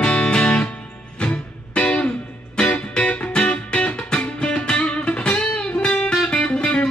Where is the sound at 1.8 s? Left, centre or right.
Left.